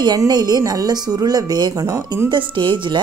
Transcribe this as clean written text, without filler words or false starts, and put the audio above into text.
எண்ணெயிலே நல்ல சுருள வேகணும். இந்த ஸ்டேஜில்.